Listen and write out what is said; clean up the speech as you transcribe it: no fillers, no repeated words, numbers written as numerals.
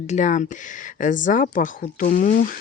Для запаху, тому.